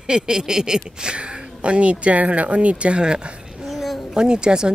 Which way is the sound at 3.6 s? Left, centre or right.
Centre.